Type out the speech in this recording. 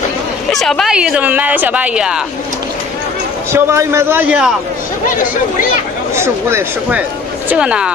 这小鲅鱼怎么卖的？小鲅鱼啊？小鲅鱼卖多少钱啊？ 10块的，15的。 15的，10块。这个呢？